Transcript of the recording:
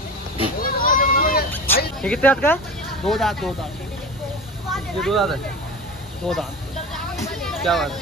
ये कितने दांत का है? दो दांत, दो दांत। ये दो दांत है। दो दांत। क्या बात है।